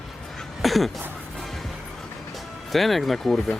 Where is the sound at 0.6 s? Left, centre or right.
Centre.